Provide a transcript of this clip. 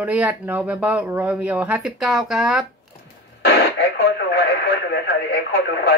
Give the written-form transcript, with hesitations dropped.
Juliet November Romeo 59 ครับ Echo 2 1 Echo Juliet Charlie Echo 25.